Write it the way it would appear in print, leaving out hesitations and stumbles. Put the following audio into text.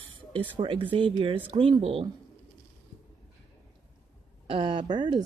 Is for Xavier's Greenbul. A bird is